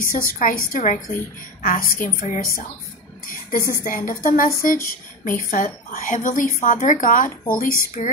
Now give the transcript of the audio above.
Jesus Christ directly. Ask Him for yourself. This is the end of the message. May Heavenly Father God, Holy Spirit,